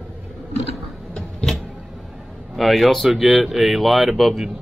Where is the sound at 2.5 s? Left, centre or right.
Centre.